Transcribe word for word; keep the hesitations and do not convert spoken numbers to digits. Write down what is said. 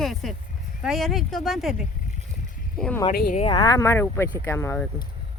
ભાઈ હિચકો બાંધે દે. એ મળી રે, હા, મારે ઉપરથી કામ આવે.